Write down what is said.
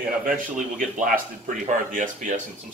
And eventually we'll get blasted pretty hard, the SPS and some